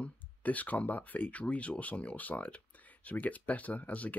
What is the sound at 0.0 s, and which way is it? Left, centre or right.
Speech, left.